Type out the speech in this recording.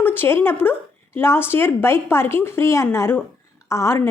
చేరినప్పుడు last year bike parking free అన్నారు. 6.